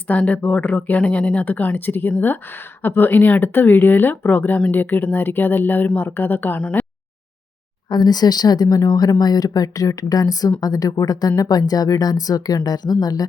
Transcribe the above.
പാകിസ്ഥാന്റെ ബോർഡറൊക്കെയാണ് ഞാൻ ഇതിനകത്ത് കാണിച്ചിരിക്കുന്നത്. അപ്പോൾ ഇനി അടുത്ത വീഡിയോയിൽ പ്രോഗ്രാമിന്റെയൊക്കെ ഇടുന്നതായിരിക്കും. അതെല്ലാവരും മറക്കാതെ കാണണേ. അതിനുശേഷം അതിമനോഹരമായ ഒരു പാട്രിയോട്ടിക് ഡാൻസും അതിന്റെ കൂടെ തന്നെ പഞ്ചാബി ഡാൻസും ഒക്കെ ഉണ്ടായിരുന്നു. നല്ല